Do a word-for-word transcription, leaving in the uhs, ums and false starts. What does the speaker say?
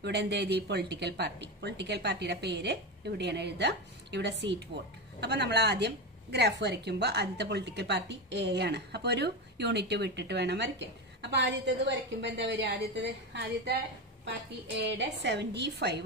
ഇവിടെ എന്ത് എഴുതി? Political party. Political പാർട്ടിയുടെ പേര് ഇവിടെയാണ് എഴുതുക. ഇവിടെ സീറ്റ് വോട്ട്. അപ്പൊ നമ്മൾ ആദ്യം ഗ്രാഫ് വരയ്ക്കുമ്പോൾ ആദ്യത്തെ political party A ആണ്. അപ്പൊ ഒരു യൂണിറ്റ് വിട്ടിട്ട് വേണം വരയ്ക്കാൻ. അപ്പൊ ആദ്യത്തേത് വരയ്ക്കുമ്പോൾ എന്താ വരിക? ആദ്യത്തേത് ആദ്യത്തെ പാർട്ടി എയുടെ സെവന്റി ഫൈവ്.